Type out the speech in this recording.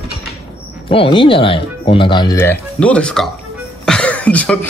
うん、いいんじゃない？こんな感じで。どうですか？ちょっ